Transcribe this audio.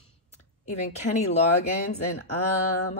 Even Kenny Loggins and I'm